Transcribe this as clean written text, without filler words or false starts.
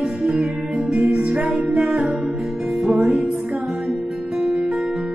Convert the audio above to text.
Here and is right now before it's gone.